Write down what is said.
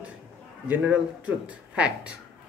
General truth, fact.